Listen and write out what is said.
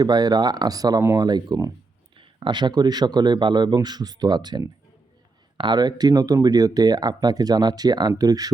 ভাইয়েরা, আসসালামু আলাইকুম। আশা করি সকলেই ভালো এবং সুস্থ আছেন। আরও একটি নতুন ভিডিওতে আপনাকে জানাচ্ছি আন্তরিক।